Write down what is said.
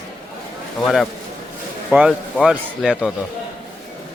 અમારા પર્સ લેતો હતો.